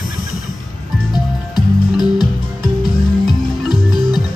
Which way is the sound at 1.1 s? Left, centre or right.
Centre.